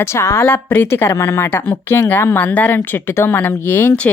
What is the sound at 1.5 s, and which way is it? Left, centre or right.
Speech, left.